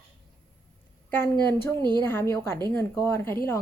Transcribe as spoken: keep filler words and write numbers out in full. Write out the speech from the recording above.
การเงินช่วงนี้นะคะ มีโอกาสได้เงินก้อนใครที่รอ